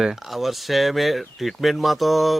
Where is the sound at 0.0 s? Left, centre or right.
Centre.